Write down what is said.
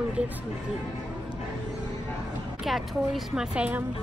And get some deep. Cat toys, my fam.